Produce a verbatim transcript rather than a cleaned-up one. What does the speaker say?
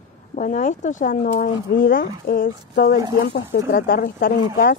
Bueno, esto ya no es vida, es todo el tiempo este tratar de estar en casa.